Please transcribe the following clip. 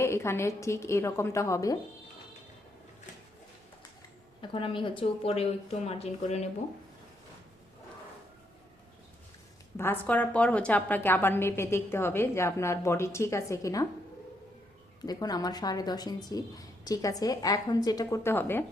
এখানে ঠিক এরকমটা হবে। এখন আমি হচ্ছে উপরেও একটু মার্জিন করে নেব। ভাঁজ করার পর হচ্ছে আপনাকে আবার মেপে দেখতে হবে যে আপনার বডি ঠিক আছে কিনা। দেখুন আমার 10.5 ইঞ্চি ঠিক আছে। এখন যেটা করতে হবে,